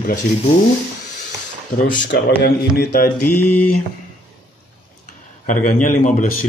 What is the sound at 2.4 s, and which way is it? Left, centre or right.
Speech, left.